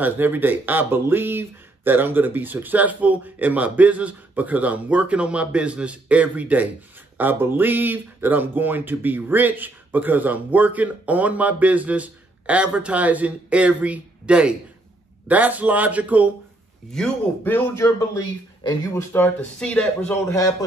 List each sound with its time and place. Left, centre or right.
0.0 s a man's voice: centre